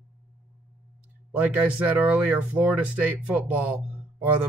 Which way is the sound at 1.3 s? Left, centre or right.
Right.